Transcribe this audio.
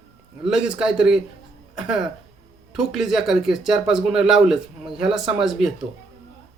लगेच काहीतरी ठोकलीच एखादी केस, 4-5 गुन्हे लावलंच, मग ह्याला समाज भेटतो.